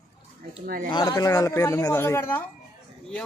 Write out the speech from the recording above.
ఆడపిల్లగాళ్ళ పేర్ల మీద అది. పెడదాం.